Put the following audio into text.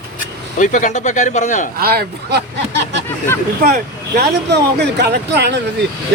അപ്പൊ ഇപ്പൊ കണ്ടപ്പോ കാര്യം പറഞ്ഞാ? ഇപ്പൊ ഞാനിപ്പോ നോക്കി കലക്ടറാണല്ലോ.